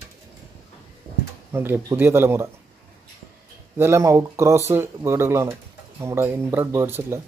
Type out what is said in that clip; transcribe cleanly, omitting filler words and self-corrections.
കണ്ടില്ലേ, പുതിയ തലമുറ. ഇതെല്ലാം ഔട്ട് ക്രോസ് ബേർഡുകളാണ്, നമ്മുടെ ഇൻബ്രെഡ് ബേർഡ്സ് അല്ല.